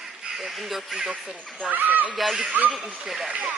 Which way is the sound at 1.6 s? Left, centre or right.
Right.